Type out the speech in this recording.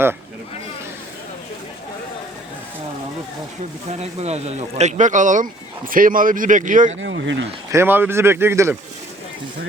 Bir tane ekmek alacağız yok. Ekmek alalım. Fehmi abi bizi bekliyor. Tanıyor musun şunu? Fehmi abi bizi bekliyor, gidelim.